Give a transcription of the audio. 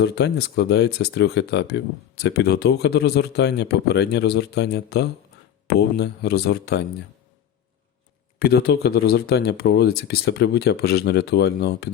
Розгортання складається з трьох етапів: це підготовка до розгортання, попереднє розгортання та повне розгортання. Підготовка до розгортання проводиться після прибуття пожежно-рятувального.